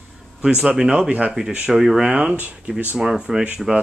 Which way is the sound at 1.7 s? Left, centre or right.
Centre.